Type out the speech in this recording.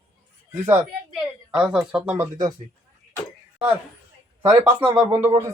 জি sir. আচ্ছা sir, 7 number দিতে আসি স্যার। স্যার, এই 5 নাম্বার বন্ধ করছি।